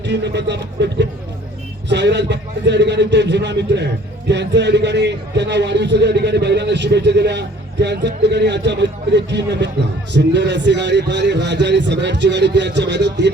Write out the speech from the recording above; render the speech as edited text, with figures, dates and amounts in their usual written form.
3 नंबरचा मान पटकवला. साईराज बाबांच्या या ठिकाणी तो जुना मित्र आहे. त्यांच्या या ठिकाणी त्यांना वाढदिवसाच्या या ठिकाणी बैलांना शुभेच्छा दिल्या. त्यांच्या ठिकाणी आजच्या मैदानामध्ये 3 नंबरला. सुंदर अशी गाडी पाहिली, राजा आणि सम्राटची गाडी ती आजच्या मैदानात 3.